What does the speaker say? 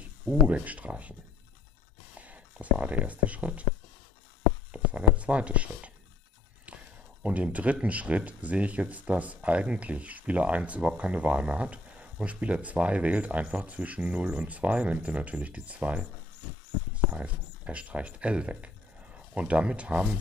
U wegstreichen. Das war der erste Schritt. Das war der zweite Schritt. Und im dritten Schritt sehe ich jetzt, dass eigentlich Spieler 1 überhaupt keine Wahl mehr hat und Spieler 2 wählt einfach zwischen 0 und 2, nimmt er natürlich die 2. Das heißt, er streicht L weg. Und damit haben